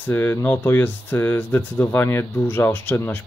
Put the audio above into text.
No to jest zdecydowanie duża oszczędność.